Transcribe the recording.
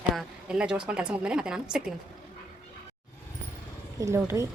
ಎಲ್ಲ ಜೋಡಿಸ್ಕೊಂಡು ಕೆಲಸ ಮುಗಿದ್ಮೇಲೆ ಮತ್ತೆ ನಾನು ಸಿಗ್ತೀನಿ. ಇಲ್ಲಿ ನೋಡ್ರಿ.